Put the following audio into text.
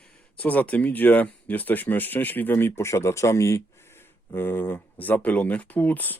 Co za tym idzie, jesteśmy szczęśliwymi posiadaczami zapylonych płuc.